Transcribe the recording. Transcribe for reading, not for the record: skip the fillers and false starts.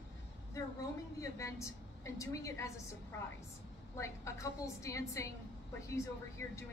They're roaming the event and doing it as a surprise. Like a couple's dancing, but he's over here doing